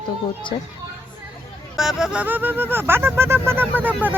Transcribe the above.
করছে। বাবা বাবা বাবা বাদাম বাদাম বাদাম বাদাম বাদাম।